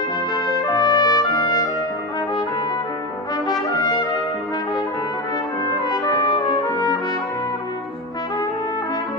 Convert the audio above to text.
(no speech)